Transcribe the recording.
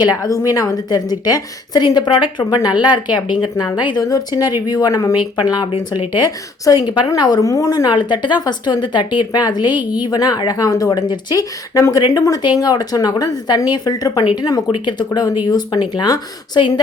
அதுவுமே நான் வந்து தெரிஞ்சுக்கிட்டேன். சரி, இந்த ப்ராடக்ட் ரொம்ப நல்லா இருக்கே அப்படிங்கிறதுனால தான் இது வந்து ஒரு சின்ன ரிவ்யூவாக நம்ம மேக் பண்ணலாம் அப்படின்னு சொல்லிட்டு. ஸோ இங்கே பாருங்கள், நான் ஒரு 3-4 தட்டு தான் ஃபஸ்ட்டு வந்து தட்டியிருப்பேன். அதுலேயே ஈவனாக அழகாக வந்து உடஞ்சிருச்சு. நமக்கு 2-3 தேங்காய் உடச்சோன்னா கூட அந்த தண்ணியை ஃபில்ட்ரு பண்ணிவிட்டு நம்ம குடிக்கிறதுக்கு கூட வந்து யூஸ் பண்ணிக்கலாம். ஸோ இந்த